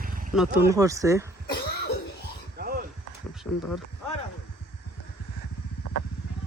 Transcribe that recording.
নতুন করছে, খুব সুন্দর।